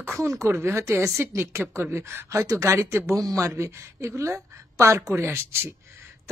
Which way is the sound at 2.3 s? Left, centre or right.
Right.